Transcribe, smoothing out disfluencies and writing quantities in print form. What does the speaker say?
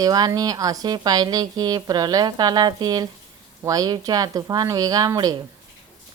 देवांनी असे पाहिले की प्रलयकालातील वायूच्या तुफान वेगामुळे.